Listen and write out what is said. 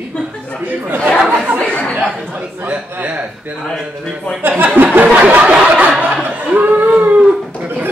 Yeah. All right, 3 point.